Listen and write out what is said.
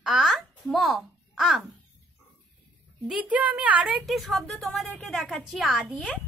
আ ম, আম। দ্বিতীয় আমি আরো একটি শব্দ তোমাদেরকে দেখাচ্ছি আ দিয়ে।